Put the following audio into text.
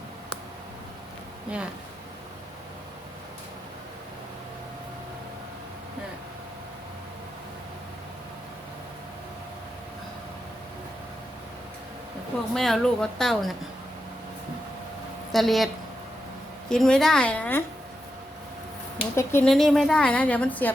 เนี่ย เนี่ย พวกไม่เอาลูกเอาเต้าเนี่ย เสลด กินไม่ได้นะ หนูจะกินในนี่ไม่ได้นะ เดี๋ยวมันเสียบ